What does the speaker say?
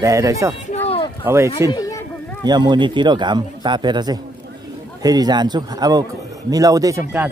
रहेछ। अब एकछिन यहाँ मुनितिर घाम तापेर चाहिँ फेरि जान्छु। अब मिलाउँदैछौँ कहाँ।